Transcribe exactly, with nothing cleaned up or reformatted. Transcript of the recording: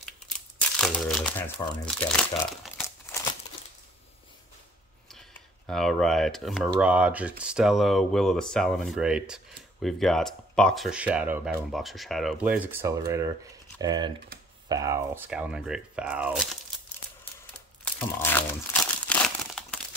Scissor the Transformer his Gather Shot. All right, Mirage Extello, Will of the Salamangreat. We've got Boxer Shadow, Battle and Boxer Shadow, Blaze Accelerator, and Foul, Salamangreat Foul. Come on.